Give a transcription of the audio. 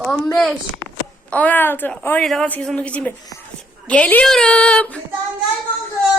15, 16, 17, 18, 19, 20. Geliyorum. Neden kayboldu?